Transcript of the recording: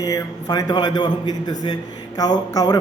পানিতে ফেলাই দেওয়ার হুমকি দিতেছে, কাউরে।